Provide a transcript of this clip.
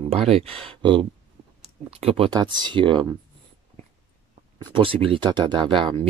Căpătați posibilitatea de a avea.